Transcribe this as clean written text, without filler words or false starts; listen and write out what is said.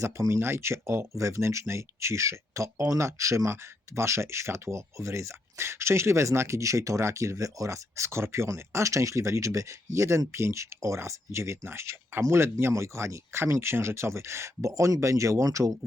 Zapominajcie o wewnętrznej ciszy. To ona trzyma wasze światło w ryzach. Szczęśliwe znaki dzisiaj to raki, lwy oraz skorpiony, a szczęśliwe liczby 1, 5 oraz 19. Amulet dnia, moi kochani, kamień księżycowy, bo on będzie łączył